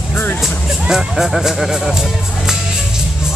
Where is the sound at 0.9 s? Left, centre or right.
Centre.